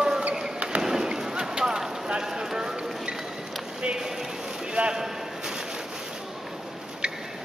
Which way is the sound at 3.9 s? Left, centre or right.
Right.